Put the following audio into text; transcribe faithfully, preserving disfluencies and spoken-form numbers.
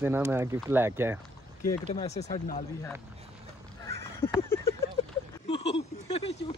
देना मैं गिफ्ट लेके आया। केक तो वैसे साढ़े नाल भी है।